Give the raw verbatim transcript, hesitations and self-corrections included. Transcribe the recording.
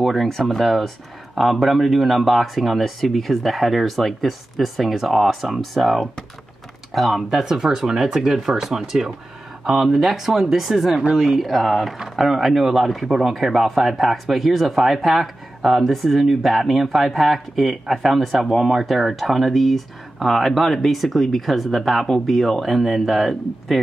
Ordering some of those. Um, but I'm gonna do an unboxing on this too, because the headers, like this, this thing is awesome. So um, that's the first one. That's a good first one too. Um, the next one, this isn't really, uh, I don't, I know a lot of people don't care about five packs, but here's a five pack. Um, this is a new Batman five pack. It, I found this at Walmart. There are a ton of these. Uh, I bought it basically because of the Batmobile and then the very